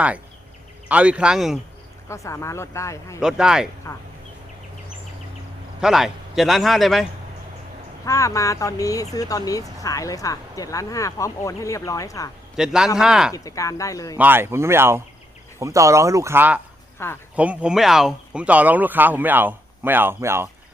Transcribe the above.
เอาอีกครั้งหนึ่ง ก็สามารถลดได้ให้ ลดได้ ค่ะ เท่าไหร่7.5 ล้านได้ไหม ถ้ามาตอนนี้ซื้อตอนนี้ขายเลยค่ะ7.5 ล้านพร้อมโอนให้เรียบร้อยค่ะ 7.5 ล้าน เข้ามาทำกิจการได้เลย ไม่ผมไม่เอา ผมต่อรองให้ลูกค้า ค่ะ ผมไม่เอา ผมต่อรองลูกค้า ผมไม่เอา ไม่เอา ไม่เอา